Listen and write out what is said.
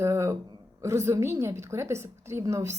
Розуміння підкорятися потрібно.